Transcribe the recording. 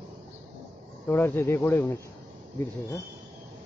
एउटा चाहिँ रेकर्डै हुने बिर्सेछ।